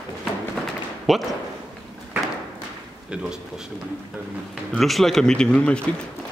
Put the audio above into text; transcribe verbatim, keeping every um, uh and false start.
What? It was possibly a meeting. It looks like a meeting room, I think.